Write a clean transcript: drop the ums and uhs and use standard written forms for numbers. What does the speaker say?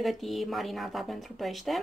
Pregăti marinata pentru pește.